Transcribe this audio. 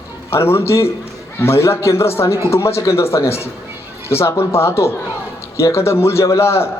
आणि म्हणून ती महिला केंद्रस्थानी, कुटुंबाच्या केंद्रस्थानी असते. जसं आपण पाहतो की एखादं मूल ज्यावेळेला